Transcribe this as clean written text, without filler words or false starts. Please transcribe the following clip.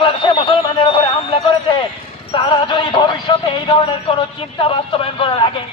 বাংলাদেশে মুসলমানের উপরে হামলা করেছে, তারা যদি ভবিষ্যতে এই ধরনের কোনো চিন্তা বাস্তবায়ন করার আগে।